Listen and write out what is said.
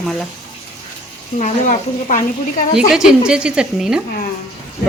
मला. माझं वापरून पाणीपुरी करा. ही का चिंचेची चटणी ना? हा.